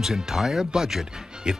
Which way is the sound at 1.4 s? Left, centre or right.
Right.